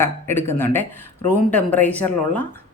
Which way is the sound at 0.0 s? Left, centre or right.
Centre.